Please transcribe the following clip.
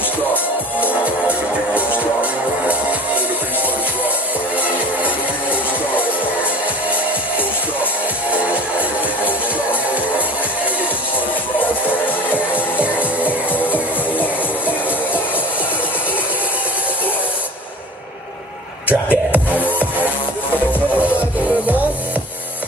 Drop that.